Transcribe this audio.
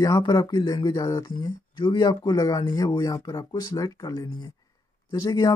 यहाँ पर आपकी लैंग्वेज आ जाती है, जो भी आपको लगानी है वो यहाँ पर आपको सिलेक्ट कर लेनी है। जैसे कि यहाँ।